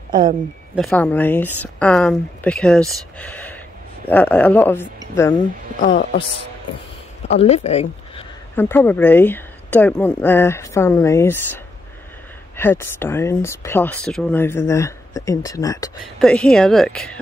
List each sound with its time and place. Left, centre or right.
0.1 s speech: centre
0.7 s speech: centre
3.2 s a sound: centre
4.1 s speech: centre
5.4 s speech: left
7.2 s speech: left
8.5 s speech: centre